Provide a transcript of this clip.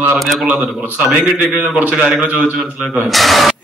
അറിഞ്ഞാൽ കൊള്ളാന്നുണ്ട്. കുറച്ച് സമയം കിട്ടിക്കഴിഞ്ഞാൽ കുറച്ച് കാര്യങ്ങൾ ചോദിച്ച് മനസ്സിലാക്കാമായിരുന്നു.